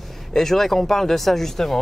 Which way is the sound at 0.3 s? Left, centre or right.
Centre.